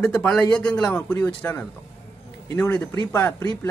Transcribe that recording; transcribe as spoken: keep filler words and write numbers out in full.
அடுத்த பல இயக்கங்களை அவன் குறி வச்சுட்டான்னு அர்த்தம். இன்னொன்று, இது ப்ரீ ப்ரீ.